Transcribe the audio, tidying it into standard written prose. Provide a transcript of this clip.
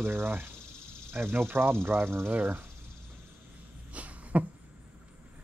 There, I have no problem driving her there.